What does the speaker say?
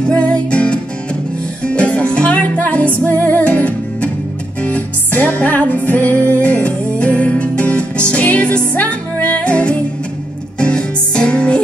Brave, with a heart that is willing to step out in faith. Jesus, I'm ready. Send me.